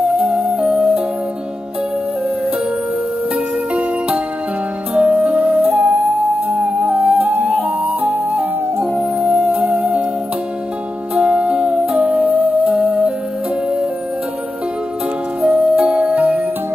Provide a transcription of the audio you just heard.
(no speech)